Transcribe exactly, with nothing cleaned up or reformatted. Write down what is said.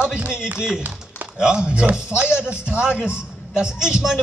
Habe ich eine Idee. Ja, Zur Feier des Tages, dass ich meine